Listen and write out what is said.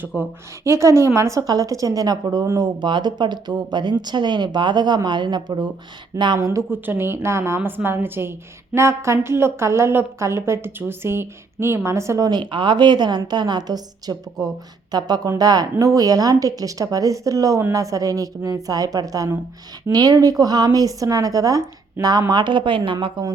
ఇక నీ మనసు కలత చెందినప్పుడు, నువ్వు బాధపడుతూ భరించలేని బాధగా మారినప్పుడు నా ముందు కూర్చొని నా నామస్మరణ చెయ్యి. నా కంటిలో కళ్ళల్లో కళ్ళు పెట్టి చూసి నీ మనసులోని ఆవేదనంతా నాతో చెప్పుకో. తప్పకుండా నువ్వు ఎలాంటి క్లిష్ట పరిస్థితుల్లో ఉన్నా సరే నీకు నేను సాయపడతాను. నేను నీకు హామీ ఇస్తున్నాను కదా, నా మాటలపై నమ్మకం.